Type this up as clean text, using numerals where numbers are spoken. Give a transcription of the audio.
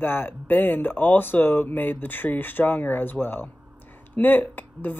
That bend also made the tree stronger as well. Nick.